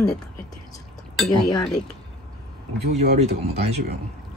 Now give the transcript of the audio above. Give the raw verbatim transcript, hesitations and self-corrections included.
で食べてる、ちょっと。お行儀悪いけど。お行儀悪いとかもう大丈夫よ。